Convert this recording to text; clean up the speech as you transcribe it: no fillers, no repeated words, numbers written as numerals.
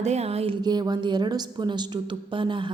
ಅದೇ ಆಯಿಲ್ಗೆ ಒಂದು 2 ಸ್ಪೂನಷ್ಟು ತುಪ್ಪನ.